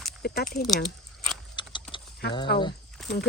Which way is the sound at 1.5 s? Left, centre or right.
Centre.